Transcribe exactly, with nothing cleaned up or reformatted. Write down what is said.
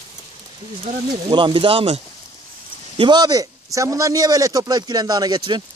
Ulan bir daha mı? İbo abi sen bunları niye böyle toplayıp Gülen Dağı'na getiriyorsun?